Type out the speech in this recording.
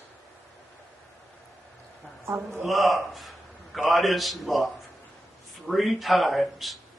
Love. God is love. Three times.